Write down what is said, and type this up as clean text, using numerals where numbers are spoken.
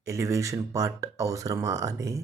Elevation part అవసరమా అని.